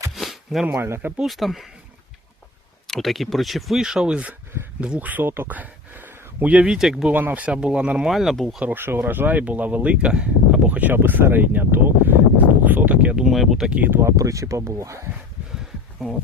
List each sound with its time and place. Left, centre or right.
0.1 s a sound: centre
0.7 s speech: right
1.1 s speech: centre
2.8 s speech: centre
6.7 s speech: centre
7.1 s speech: right
8.1 s speech: centre
8.6 s speech: right
13.2 s speech: centre
14.0 s speech: right
15.5 s a sound: centre